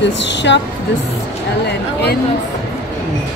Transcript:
This shop, this L&N.